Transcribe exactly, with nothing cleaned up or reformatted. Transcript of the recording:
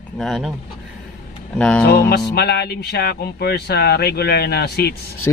Na ano. Na So mas malalim siya compare sa regular na seats.